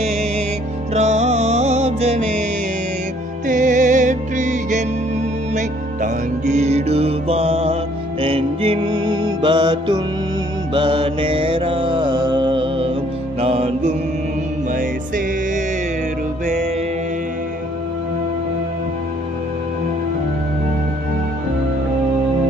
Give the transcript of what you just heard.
ராஜனே தேற்றி என்னை தாங்கிடுவார். என் இன்ப துன்ப நேரம் நான் உம்மை சேருவேன்.